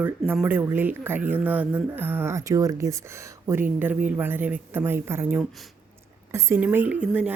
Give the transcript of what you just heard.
നമ്മുടെ ഉള്ളിൽ കഴിയുന്നതെന്ന് അജു വർഗീസ് ഒരു ഇന്റർവ്യൂവിൽ വളരെ വ്യക്തമായി പറഞ്ഞു. സിനിമയിൽ ഇന്ന് ഞാൻ.